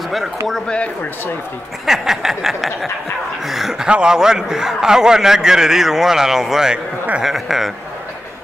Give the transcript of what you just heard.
A better quarterback or safety? I wasn't that good at either one, I don't think.